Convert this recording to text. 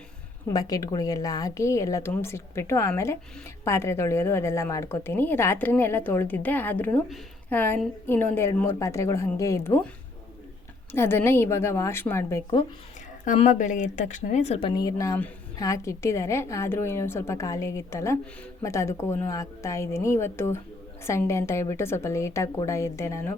ಬಕೆಟ್ಗಳಿಗೆಲ್ಲ ಹಾಕಿ ಎಲ್ಲ ತುಂಬಿಸಿಟ್ಬಿಟ್ಟು ಆಮೇಲೆ ಪಾತ್ರೆ ತೊಳೆಯೋದು ಅದೆಲ್ಲ ಮಾಡ್ಕೋತೀನಿ. ರಾತ್ರಿಯೇ ಎಲ್ಲ ತೊಳೆದಿದ್ದೆ, ಆದ್ರೂ ಇನ್ನೊಂದು 2-3 ಪಾತ್ರೆಗಳು ಹಾಗೆ ಇದ್ವು. ಅದನ್ನು ಇವಾಗ ವಾಶ್ ಮಾಡಬೇಕು. ಅಮ್ಮ ಬೆಳಗ್ಗೆ ಎದ್ದ ತಕ್ಷಣವೇ ಸ್ವಲ್ಪ ನೀರನ್ನ ಹಾಕಿಟ್ಟಿದ್ದಾರೆ, ಆದರೂ ಇನ್ನೊಂದು ಸ್ವಲ್ಪ ಖಾಲಿಯಾಗಿತ್ತಲ್ಲ, ಮತ್ತು ಅದಕ್ಕೂ ಹಾಕ್ತಾಯಿದ್ದೀನಿ. ಇವತ್ತು ಸಂಡೇ ಅಂತ ಹೇಳ್ಬಿಟ್ಟು ಸ್ವಲ್ಪ ಲೇಟಾಗಿ ಕೂಡ ಎದ್ದೆ ನಾನು.